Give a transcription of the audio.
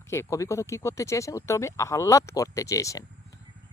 কে কবিকথক কি করতে চেয়েছেন? উত্তর হবে আহ্লাদ করতে চেয়েছেন।